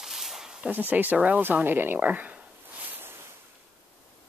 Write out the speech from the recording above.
Doesn't say Sorels on it anywhere.